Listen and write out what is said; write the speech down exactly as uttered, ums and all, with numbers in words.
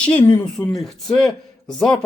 Ще мінус у них — це запах.